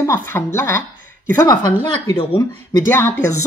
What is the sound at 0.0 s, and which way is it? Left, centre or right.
Speech, left.